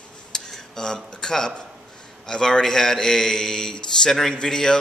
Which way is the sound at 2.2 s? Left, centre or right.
Centre.